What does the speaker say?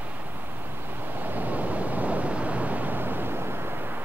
(no speech)